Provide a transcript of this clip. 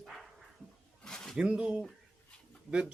হিন্দুদের।